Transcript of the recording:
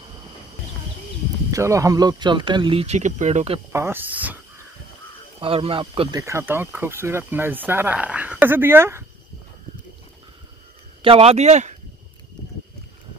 चलो हम लोग चलते हैं लीची के पेड़ों के पास और मैं आपको दिखाता हूँ खूबसूरत नज़ारा। कैसे दिया, क्या भाव दिया?